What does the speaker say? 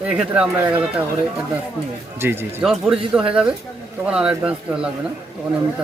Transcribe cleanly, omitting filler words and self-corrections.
এক্ষেত্রে আমরা 1000 টাকা করে অ্যাডভান্স নিই। জি জি জি। যখন পরিচিত হয়ে যাবে তখন আর অ্যাডভান্স দেওয়া লাগবে না, তখন এমনিতে।